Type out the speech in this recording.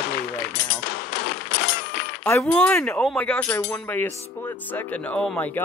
Right now. I won! Oh my gosh, I won by a split second. Oh my god.